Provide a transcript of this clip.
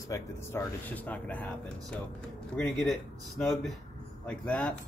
Expect at the start, it's just not going to happen. So we're going to get it snugged like that.